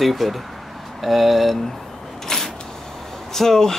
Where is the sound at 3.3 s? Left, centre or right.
Centre.